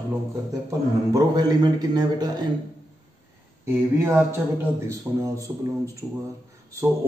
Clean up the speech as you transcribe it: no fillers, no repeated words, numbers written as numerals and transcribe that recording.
Belong کردا ہے، پر number of element کنا ہے بیٹا؟ N۔ A we R چ ہے بیٹا، this one also belongs to R. So.